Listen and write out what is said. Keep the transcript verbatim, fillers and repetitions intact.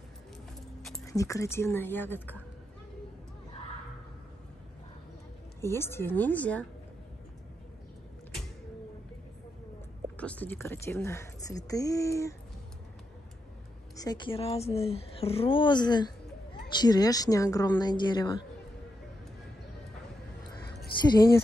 Декоративная ягодка. Есть ее нельзя. Просто декоративная. Цветы всякие разные. Розы. Черешня, огромное дерево. Сирень.